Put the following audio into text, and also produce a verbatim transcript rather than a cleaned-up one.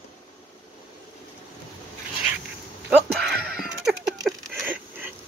Oh.